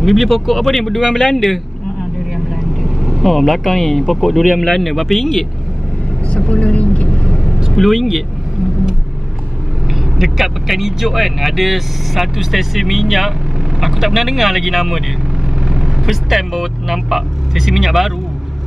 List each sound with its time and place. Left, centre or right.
0.0 s speech: centre
1.0 s speech: centre
1.3 s speech: centre
2.3 s vehicle: centre
4.8 s speech: centre
6.3 s vehicle: left
7.2 s vehicle: centre
7.7 s speech: centre
10.1 s speech: centre